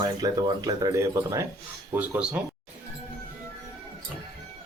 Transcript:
మా ఇంట్లో అయితే వంటలు అయితే రెడీ అయిపోతున్నాయి పూజ కోసం.